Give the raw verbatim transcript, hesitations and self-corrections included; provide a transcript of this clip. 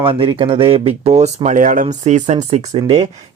വന്നിരിക്കുന്നത് big boss Malayalam season സിക്സിന്റെ.